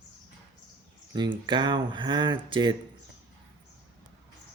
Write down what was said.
1957